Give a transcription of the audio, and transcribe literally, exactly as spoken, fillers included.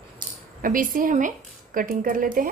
अब इसे हमें कटिंग कर लेते हैं।